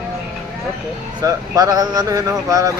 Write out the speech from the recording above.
Okay. Para kang ano yun, no? Para.